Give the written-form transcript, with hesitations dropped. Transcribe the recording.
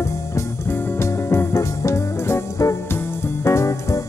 (no speech)